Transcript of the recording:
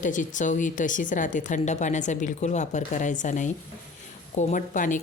त्याची चव ही तशीच राहते. थंड पाण्याचा बिलकुल वापर करायचा नाही. कोमट पाणी.